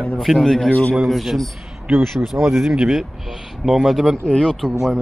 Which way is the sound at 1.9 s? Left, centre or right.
Right.